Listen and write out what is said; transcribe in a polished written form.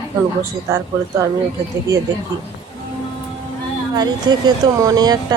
বসে। তারপরে তো আমি উঠাতে গিয়ে দেখি বাড়ি থেকে তো মনে একটা।